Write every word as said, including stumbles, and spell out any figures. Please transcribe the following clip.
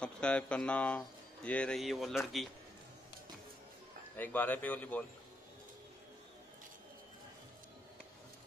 Subscribe करना। ये रही वो लड़की, एक बार हैप्पी होली बोल।